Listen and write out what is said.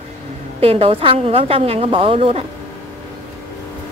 Tiền đổ xăng còn có 100.000 con bỏ luôn á.